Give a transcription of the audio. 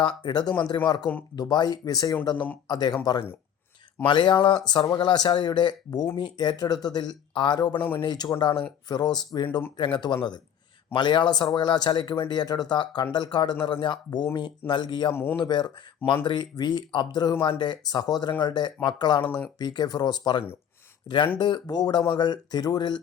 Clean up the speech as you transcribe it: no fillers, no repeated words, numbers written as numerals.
ഇടത് മന്ത്രിമാർക്കും ദുബായ് വിസയുണ്ടെന്നും അദ്ദേഹം പറഞ്ഞു. മലയാള സർവകലാശാലയുടെ ഭൂമി ഏറ്റെടുത്തതിൽ ആരോപണമുന്നയിച്ചുകൊണ്ടാണ് ഫിറോസ് വീണ്ടും രംഗത്ത് വന്നത്. മലയാള സർവകലാശാലയ്ക്ക് വേണ്ടി ഏറ്റെടുത്ത കണ്ടൽക്കാട് നിറഞ്ഞ ഭൂമി നൽകിയ 3 പേർ മന്ത്രി വി അബ്ദുറഹ്മാന്റെ സഹോദരങ്ങളുടെ മക്കളാണെന്ന് PK Firoz പറഞ്ഞു. 2 ഭൂവുടമകൾ തിരൂരിൽ.